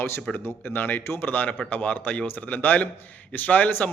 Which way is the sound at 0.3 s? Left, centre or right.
Left.